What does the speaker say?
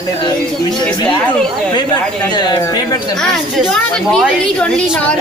His daddy. Pay back the Jonathan, people eat only.